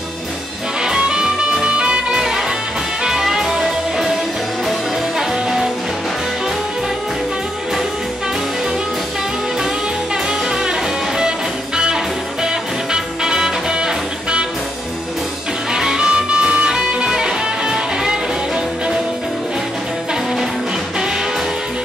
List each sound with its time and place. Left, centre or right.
0.8 s music: right
3.2 s music: centre
11.1 s music: centre
15.7 s music: centre